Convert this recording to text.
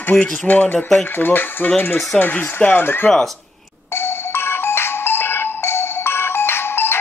We just want to thank the Lord for letting his son Jesus die on the cross.